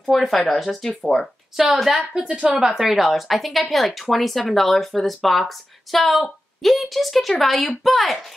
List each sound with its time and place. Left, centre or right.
0.0 s speech: centre
0.8 s speech: centre
1.7 s speech: centre
2.1 s speech: right
2.6 s speech: centre